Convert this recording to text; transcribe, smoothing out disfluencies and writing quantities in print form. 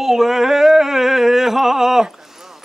Oleha.